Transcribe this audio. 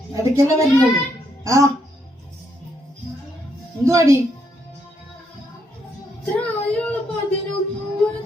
ഇടയ്ക്കല്ലേ വരുന്നുള്ളൂ. ആ, എന്തുവാടി? ഇത്ര ആയുള്ള 11.